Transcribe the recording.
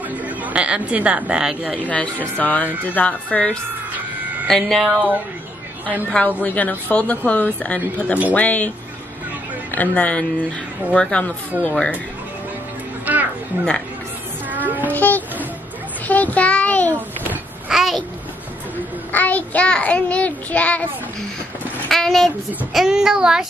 I emptied that bag that you guys just saw. I did that first. And now I'm probably gonna fold the clothes and put them away and then work on the floor next. Hey guys, I got a new dress and it's in the wash.